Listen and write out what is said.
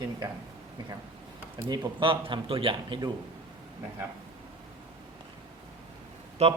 ช่นกันนะครับ อันนี้ผมก็ทำตัวอย่างให้ดู นะครับ ต่อ